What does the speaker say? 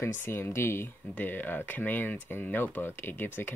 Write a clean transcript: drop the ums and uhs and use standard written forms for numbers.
OpenCMD, the commands in Notebook, it gives a